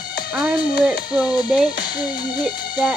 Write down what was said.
I'm Lit Bro. Make sure you hit that.